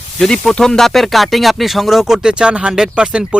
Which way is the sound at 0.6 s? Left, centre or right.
Centre.